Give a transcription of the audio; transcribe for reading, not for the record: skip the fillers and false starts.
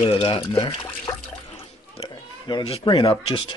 Bit of that in there. There. You want to just bring it up just